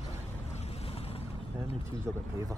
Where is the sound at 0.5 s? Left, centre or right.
Left.